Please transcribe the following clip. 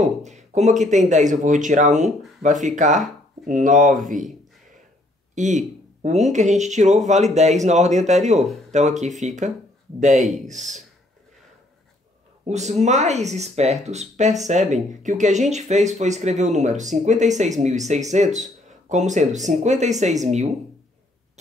Como aqui tem 10, eu vou retirar 1, vai ficar 9. E o 1 que a gente tirou vale 10 na ordem anterior. Então, aqui fica 10. Os mais espertos percebem que o que a gente fez foi escrever o número 56.600 como sendo 56.000.